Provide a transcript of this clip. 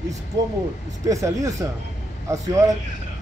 Como especialista, a senhora.